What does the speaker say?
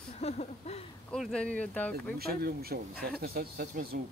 ყურძენი რო დავკრიფოთ. მუშები რომ მუშაობენ, სახლში და საჭმელს რო.